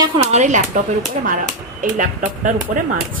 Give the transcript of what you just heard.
এখন আমার এই ল্যাপটপের উপরে মারা, এই ল্যাপটপটার উপরে মারছি।